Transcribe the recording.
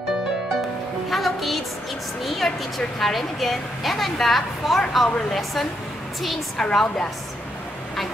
Hello kids, it's me, your teacher Karen again, and I'm back for our lesson, Things Around Us. I